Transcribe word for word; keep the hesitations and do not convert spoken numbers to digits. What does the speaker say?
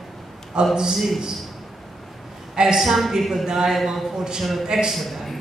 of disease. And some people die of unfortunate accident.